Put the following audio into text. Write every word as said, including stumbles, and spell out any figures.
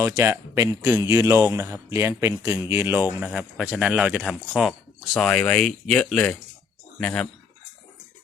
เราจะเป็นกึ่งยืนโรงนะครับ เลี้ยงเป็นกึ่งยืนโรงนะครับ เพราะฉะนั้นเราจะทำคอกซอยไว้เยอะเลย นะครับ